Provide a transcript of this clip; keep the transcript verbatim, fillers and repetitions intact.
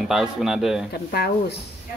Paus pun ada. Ikan paus.